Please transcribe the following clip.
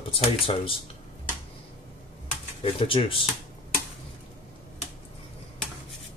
Potatoes in the juice.